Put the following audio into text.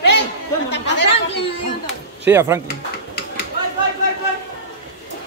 Sí, a Franklin.